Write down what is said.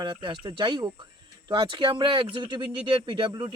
আসতে। যাই হোক, তো আজকে আমরা executive engineer PWD.